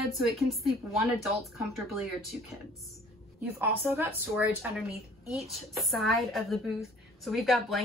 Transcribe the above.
So it can sleep one adult comfortably or two kids. You've also got storage underneath each side of the booth. So we've got blankets.